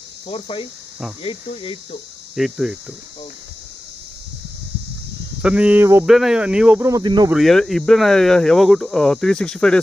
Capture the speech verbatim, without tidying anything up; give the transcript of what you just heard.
Four five ಹಾಂ. Eight two eight two. Eight two eight two. ಹೌದು. Sir, ನೀವೊಬ್ಬರೇನ, ನೀವೊಬ್ಬರು ಮತ್ತು ಇನ್ನೊಬ್ಬರು ಇಬ್ಬರೇನ ಯಾವಾಗೂ three sixty five days?